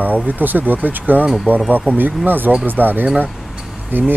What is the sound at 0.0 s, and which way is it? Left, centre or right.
Speech, right.